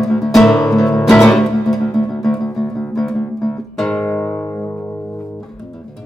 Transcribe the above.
(no speech)